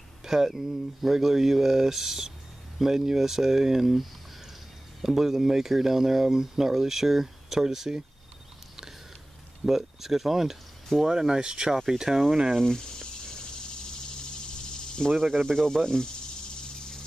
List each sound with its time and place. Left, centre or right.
0.2 s a sound: centre
0.5 s speech: centre
5.0 s speech: centre
9.7 s speech: centre
12.5 s snake: centre
15.1 s speech: centre
15.4 s speech: centre